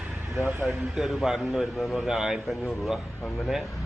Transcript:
ഇത് ആ സൈഡിലത്തെ ഒരു പാനലിന് വരുന്നതെന്ന് പറഞ്ഞാൽ 1500 രൂപ. അങ്ങനെ.